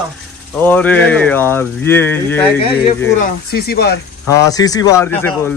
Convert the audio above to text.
अरे यार ये पूरा सीसी बार। हाँ सीसी बार जिसे बोल।